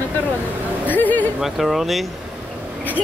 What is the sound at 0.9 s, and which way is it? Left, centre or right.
Speech, left.